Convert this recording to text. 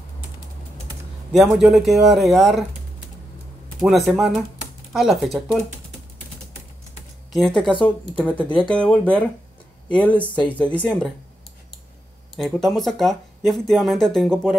Digamos, yo le quiero agregar una semana a la fecha actual, que en este caso me tendría que devolver el 6 de diciembre. Ejecutamos acá y efectivamente tengo por